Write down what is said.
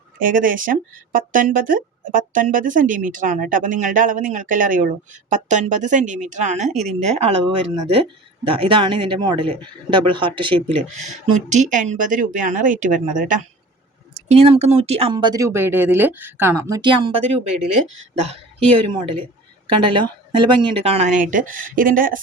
ഏകദേശം 19 സെൻറ്റിമീറ്റർ ആണ് കേട്ടോ. അപ്പോൾ നിങ്ങളുടെ അളവ് നിങ്ങൾക്കല്ലേ അറിയുള്ളൂ. 19 സെൻറ്റിമീറ്റർ ആണ് ഇതിന്റെ അളവ് വരുന്നത്. ഇതാണ് ഇതിന്റെ model, double heart ഷേപ്പിൽ. 180 രൂപയാണ് റേറ്റ് വരുന്നത് കേട്ടോ. ഇനി നമുക്ക് 150 രൂപയുടേതിൽ കാണാം. 150 രൂപയുടെ ദാ ഈ ഒരു മോഡൽ കണ്ടല്ലോ, നല്ല ഭംഗിയുണ്ട് കാണാനായിട്ട്. ഇതിന്റെ.